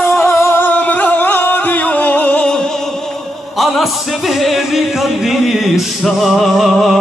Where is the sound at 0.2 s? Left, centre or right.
Left.